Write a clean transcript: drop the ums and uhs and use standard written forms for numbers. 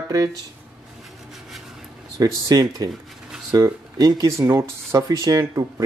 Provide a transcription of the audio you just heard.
Cartridge. So it's same thing. So ink is not sufficient to